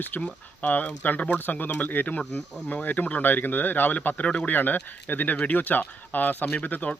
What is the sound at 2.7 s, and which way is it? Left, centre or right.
Speech, left.